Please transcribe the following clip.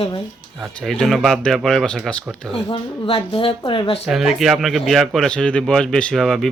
ভাই। আচ্ছা, এই জন্য বাদ দেওয়ার পরে বাসায় কাজ করতে হয়। এখন বাধ্য হয়ে পরের বাসায়। তাহলে কি আপনাকে বিয়া করে সে যদি বয়স বেশি হয় বা